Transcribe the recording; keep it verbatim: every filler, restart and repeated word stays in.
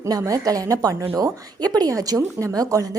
நம்ம கல்யாணம் பண்ணணும், எப்படியாச்சும் நம்ம குழந்தை.